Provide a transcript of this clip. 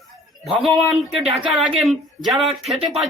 ভগবানকে ডাকার আগে যারা খেতে পাচ্ছে।